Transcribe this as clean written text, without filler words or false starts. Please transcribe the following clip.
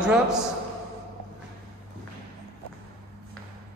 Drops.